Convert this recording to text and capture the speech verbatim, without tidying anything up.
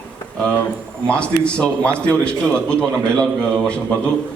ಆ, ಮಾಸ್ತಿ ಸೌ ಮಾಸ್ತಿ ಅವರು ಎಷ್ಟು ಅದ್ಭುತವಾಗಿ ನಮ್ಮ ಡೈಲಾಗ್ ವರ್ಷನ್ ಬರೆದು.